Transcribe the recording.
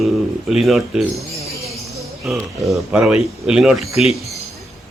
வெளிநாட்டு பறவை, வெளிநாட்டு கிளி.